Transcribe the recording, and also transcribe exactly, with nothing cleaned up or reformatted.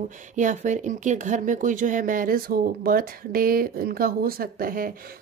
या फिर इनके घर में कोई जो है मैरिज हो, बर्थडे इनका हो सकता है।